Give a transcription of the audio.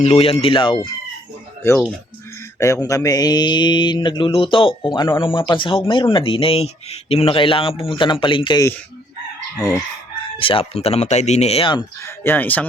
Luyang dilaw. Ayun. Kaya kung kami ay nagluluto, kung ano-ano mga pansahog, mayroon na din eh. Hindi mo na kailangan pumunta ng palengke. Oh. Isa, punta naman tayo din eh. Ayan. Ayan, isang